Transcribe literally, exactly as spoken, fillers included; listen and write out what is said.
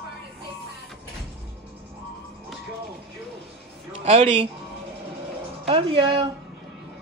Odie. Odie.